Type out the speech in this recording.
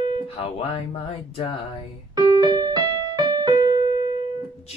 How I might die.